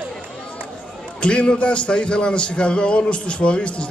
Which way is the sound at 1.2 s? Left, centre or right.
Left.